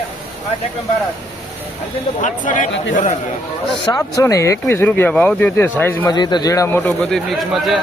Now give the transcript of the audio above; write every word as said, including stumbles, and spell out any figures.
સાતસો ને એકવીસ રૂપિયા ભાવ થયો છે. સાઈઝમાં જોઈએ તો ઝીણા મોટું બધું મિક્સમાં છે.